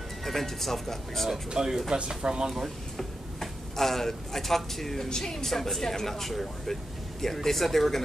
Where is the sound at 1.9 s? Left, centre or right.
Right.